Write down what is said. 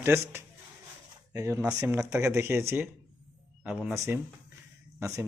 Test. এই জন্য নাসিম ডাক্তারকে দেখিয়েছি, আবু নাসিম। নাসিম।